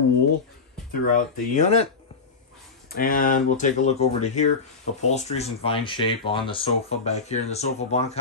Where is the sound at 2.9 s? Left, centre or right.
Left.